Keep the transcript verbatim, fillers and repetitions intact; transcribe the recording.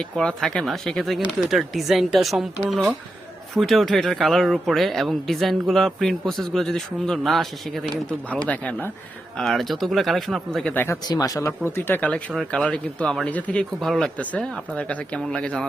করা থাকে না, সেক্ষেত্রে কিন্তু এটার ডিজাইনটা সম্পূর্ণ ফুটে ওঠে এটার কালারের উপরে, এবং ডিজাইনগুলো প্রিন্ট প্রসেসগুলো যদি সুন্দর না আসে সেক্ষেত্রে কিন্তু ভালো দেখায় না। আর যতগুলো কালেকশন আপনাদেরকে দেখাচ্ছি মাশাআল্লাহ প্রতিটা কালেকশনের কালারই কিন্তু আমার নিজে থেকেই খুব ভালো লাগতেছে। আপনাদের কাছে কেমন লাগে জানা।